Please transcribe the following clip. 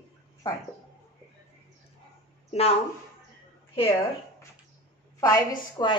5. Now here 5 square.